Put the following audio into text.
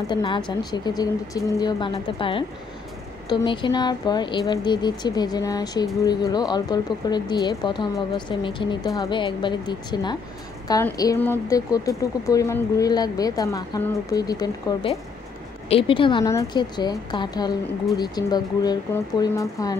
না চান সেক্ষেত্রে কিন্তু চিনি দিয়েও বানাতে পারেন। তো মেখে নেওয়ার পর এবার দিয়ে দিচ্ছি ভেজে নেওয়া সেই গুঁড়িগুলো। অল্প অল্প করে দিয়ে প্রথম অবস্থায় মেখে নিতে হবে, একবারে দিচ্ছি না, কারণ এর মধ্যে কতটুকু পরিমাণ গুঁড়ি লাগবে তা মাখানোর উপরেই ডিপেন্ড করবে। এই পিঠা বানানোর ক্ষেত্রে কাঁঠাল গুঁড়ি কিংবা গুড়ের কোনো পরিমাপ হয়।